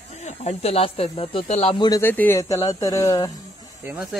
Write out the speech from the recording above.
आणि तो लास्ट आहेत ना, तो तर लांबूनच आहे ते त्याला तर. फेमस.